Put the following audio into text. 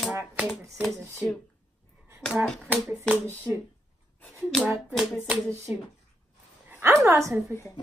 Rock, paper, scissors, shoot. Rock, paper, scissors, shoot. Rock, paper, scissors, shoot. I know I should pick that.